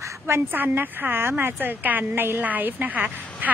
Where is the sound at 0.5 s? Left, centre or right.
Right.